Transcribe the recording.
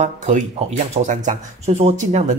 吗？可以，哦，一样抽3张。所以说尽量能。